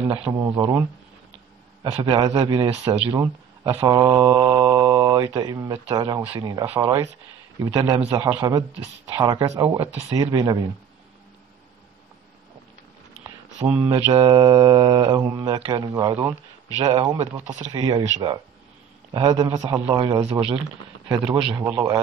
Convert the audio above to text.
نحن منظرون. أفبعذابنا يستعجلون. أفرأيت إن متعناهم سنين. أفرأيت إبدال همزة حرف مد ست حركات أو التسهيل بين بين. ثم جاءهم ما كانوا يوعدون. جاءهم مد متصل فيه الإشباع. هذا ما فتح الله عز وجل في هذا الوجه، والله أعلم.